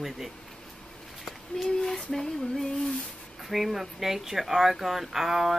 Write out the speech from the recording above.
With it. Maybe it's Maybelline. Creme of Nature Argan